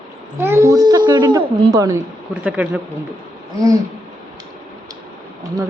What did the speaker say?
കുരുത്തക്കേടിന്റെ കൂമ്പാണ് നീ, കുരുത്തക്കേടിന്റെ കൂമ്പ്. ഒന്നത്.